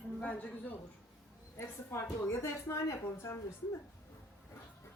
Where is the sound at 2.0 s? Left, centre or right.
Left.